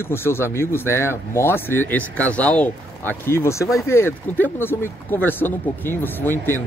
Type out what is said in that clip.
Com seus amigos, né? Mostre esse casal aqui, você vai ver. Com o tempo nós vamos conversando um pouquinho, vocês vão entender.